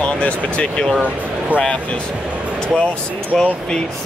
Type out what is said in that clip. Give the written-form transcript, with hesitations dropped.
On this particular craft is 12 feet.